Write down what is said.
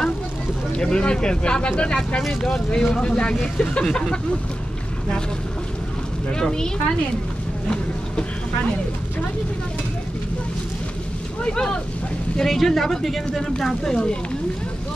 Every weekend. Sabado lahat kami doon. Reunion lagi. Ito. Kanin. Kanin. Si Rachel, dapat bigyan natin ng plato eh.